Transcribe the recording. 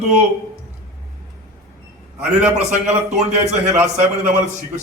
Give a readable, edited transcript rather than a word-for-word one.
आलेल्या प्रसंगाला तोंड द्यायचं हे राजसाहेबांनी आम्हाला.